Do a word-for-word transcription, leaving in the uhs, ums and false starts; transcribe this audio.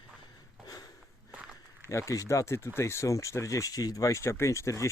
Jakieś daty tutaj są czterdzieści, dwadzieścia pięć, czterdzieści.